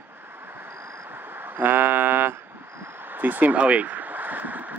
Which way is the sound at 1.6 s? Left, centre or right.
Right.